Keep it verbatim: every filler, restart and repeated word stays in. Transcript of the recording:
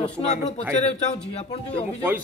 ପ୍ରଶ୍ନ ଆପଣ ପଚାରିବାକୁ ଚାହୁଁଛି, ଆପଣ ଯୋଉ ଅଭିଯୋଗ।